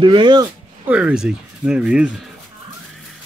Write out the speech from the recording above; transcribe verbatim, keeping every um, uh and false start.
Where is he? There he is.